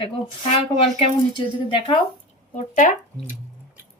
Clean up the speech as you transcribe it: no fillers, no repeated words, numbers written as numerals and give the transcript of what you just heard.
দেখো, খা বল কেমন হচ্ছে, ওদিকে দেখাও ওরটা।